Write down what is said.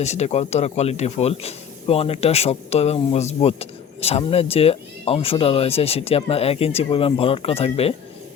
সেটা কতটা কোয়ালিটিফুল এবং অনেকটা শক্ত এবং মজবুত। সামনের যে অংশটা রয়েছে সেটি আপনার 1 ইঞ্চি পরিমাণ ভরাট করা থাকবে।